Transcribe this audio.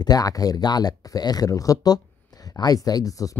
بتاعك هيرجع لك في آخر الخطة. عايز تعيد استثمار.